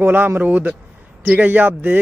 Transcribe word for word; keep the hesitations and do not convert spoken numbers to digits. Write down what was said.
गोला अमरूद, ठीक है। ये आप देख।